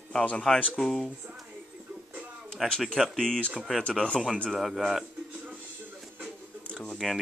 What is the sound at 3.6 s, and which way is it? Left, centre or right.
Speech, centre.